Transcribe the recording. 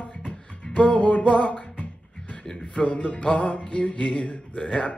Boardwalk. And from the park you hear the happy.